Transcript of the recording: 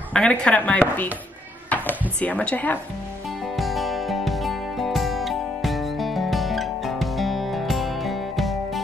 I'm gonna cut up my beef and see how much I have.